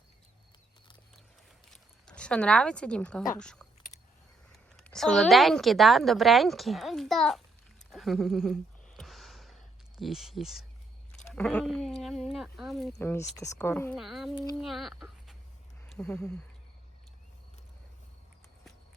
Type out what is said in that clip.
Що, нравится, Дімка, горошок? Солоденький, да? Добренький? Да. Їсть, їсть. Їсти скоро. Ням-ням.